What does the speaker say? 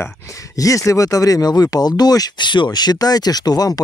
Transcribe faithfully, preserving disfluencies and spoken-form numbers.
Если в это время выпал дождь, все, считайте, что вам